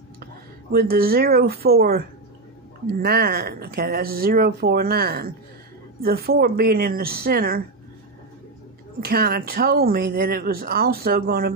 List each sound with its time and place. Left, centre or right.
0.2 s speech: right
9.0 s speech: right